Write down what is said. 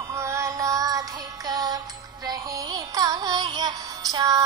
मानाधिक रहिताय।